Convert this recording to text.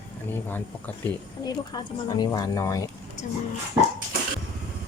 อันนี้หวานปกติ อันนี้ลูกค้าจะมา อันนี้หวานน้อย จะมา